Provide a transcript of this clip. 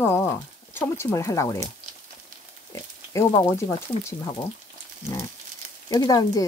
초무침을 하려고 그래요. 애호박 오징어 초무침하고. 네. 여기다 이제.